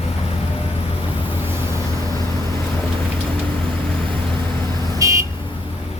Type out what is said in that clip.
(no speech)